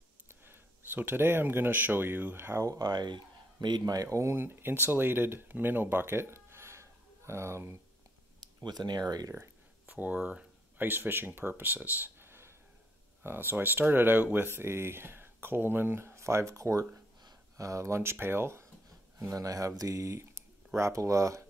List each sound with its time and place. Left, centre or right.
0.3 s speech: right
2.6 s speech: right
3.8 s speech: right
4.4 s speech: right
5.5 s a sound: right
9.0 s speech: right
9.8 s speech: right
10.8 s speech: right
18.1 s speech: right
19.1 s speech: right